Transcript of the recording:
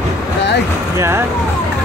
No. Yeah.